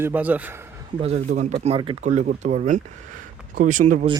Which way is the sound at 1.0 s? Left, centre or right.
Right.